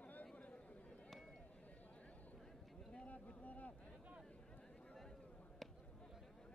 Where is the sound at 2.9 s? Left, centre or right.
Left.